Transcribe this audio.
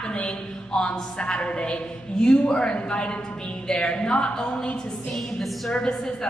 Happening on Saturday. You are invited to be there, not only to see the services that